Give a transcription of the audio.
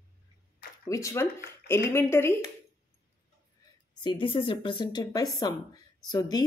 Which one? Elementary. See, this is represented by sum. So these